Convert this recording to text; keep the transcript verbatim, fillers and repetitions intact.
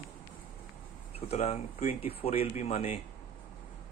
সুতরাং twenty four LB মানে।